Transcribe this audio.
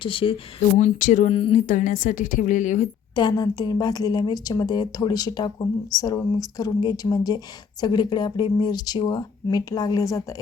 अशी धुवून चिरून नितळण्यासाठी ठेवलेली होती. त्यानंतर भाजलेल्या मिरचीमध्ये थोडीशी टाकून सर्व मिक्स करून घ्यायची, म्हणजे सगळीकडे आपली मिरची व मीठ लागले जातं.